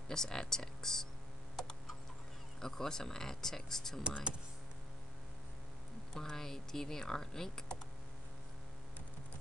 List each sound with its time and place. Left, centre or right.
0.1 s speech: centre
2.6 s speech: centre
4.0 s speech: centre
6.1 s speech: centre